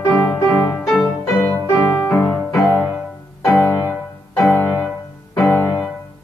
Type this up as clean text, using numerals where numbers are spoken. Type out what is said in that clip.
(no speech)